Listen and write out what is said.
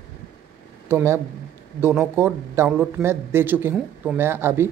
तो मैं दोनों को डाउनलोड में दे चुकी हूँ। तो मैं अभी।